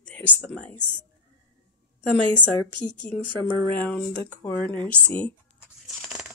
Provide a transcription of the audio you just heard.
There's the mice. The mice are peeking from around the corner, see?